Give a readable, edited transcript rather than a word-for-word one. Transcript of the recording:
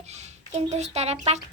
কিন্তু তারা পারতে।